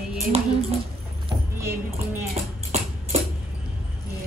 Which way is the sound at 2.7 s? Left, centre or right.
Right.